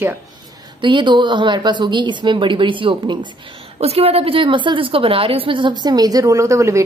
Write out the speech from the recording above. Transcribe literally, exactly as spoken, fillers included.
तो ये दो हमारे पास होगी इसमें बड़ी बड़ी सी ओपनिंग्स। उसके बाद आप जो मसल्स इसको बना रहे हैं उसमें जो सबसे मेजर रोल होता है वो।